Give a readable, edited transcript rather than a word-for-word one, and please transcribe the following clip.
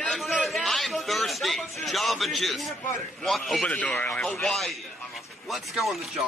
I'm thirsty. Jamba Juice. Open the door. Hawaii. Let's go in the Jamba.